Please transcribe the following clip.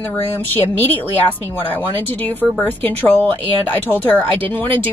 In the room, she immediately asked me what I wanted to do for birth control, and I told her I didn't want to do